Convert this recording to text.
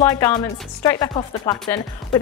Slide garments straight back off the platen.